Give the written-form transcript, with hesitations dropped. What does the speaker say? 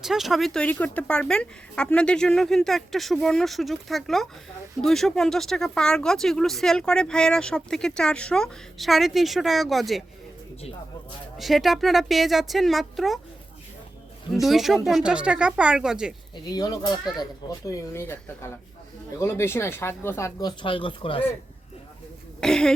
ইচ্ছা সবই তৈরি করতে পারবেন। আপনাদের জন্য কিন্তু একটা সুবর্ণ সুযোগ থাকলো। 250 টাকা পার গজ। এগুলো সেল করে ভাইয়েরা সব থেকে 400, 350 টাকা গজে। সেটা আপনারা পেয়ে যাচ্ছেন মাত্র 250 টাকা পার গজে। এই যে ইয়েলো কালারটা দেখেন, কত ইউনিক একটা কালার। এগুলো বেশি নয়, 7 গজ, 8 গজ, 6 গজ করে আছে।